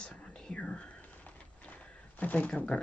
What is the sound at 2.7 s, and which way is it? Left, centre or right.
Speech, left.